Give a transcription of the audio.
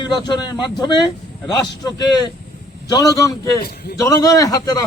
নির্বাচনের মাধ্যমে রাষ্ট্রকে, জনগণকে, জনগণের হাতে।